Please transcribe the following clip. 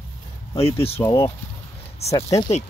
Aí, pessoal, ó, 74.